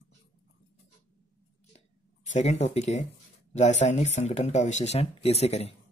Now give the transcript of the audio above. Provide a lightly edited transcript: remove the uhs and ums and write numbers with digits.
Second topic है रासायनिक संगठन का विश्लेषण कैसे करें।